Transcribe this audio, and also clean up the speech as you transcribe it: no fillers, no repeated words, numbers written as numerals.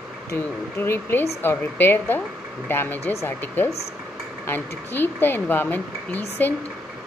To replace or repair the damages articles and to keep the environment pleasant.